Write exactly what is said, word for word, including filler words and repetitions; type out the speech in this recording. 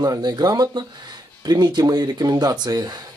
И грамотно. Примите мои рекомендации.